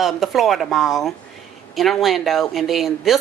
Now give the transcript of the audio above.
The Florida Mall in Orlando, and then this